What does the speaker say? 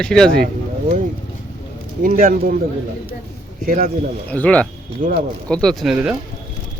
সিরাজি? ওই ইন্ডিয়ান বোম্বে গুলা সিরাজি নামা। জোড়া? জোড়া মামা। কত যাচ্ছে না এটা?